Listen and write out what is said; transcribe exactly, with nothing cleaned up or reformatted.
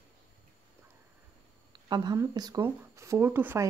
अब हम इसको four to five.